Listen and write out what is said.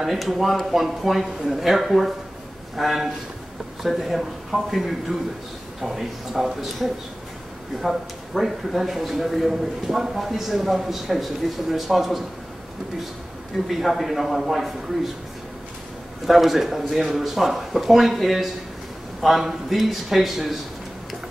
Into one at one point in an airport and said to him, "How can you do this, Tony, about this case? You have great credentials in every other way. What is it about this case?" And his response was, "You'll be happy to know my wife agrees with you." But that was it. That was the end of the response. The point is, on these cases,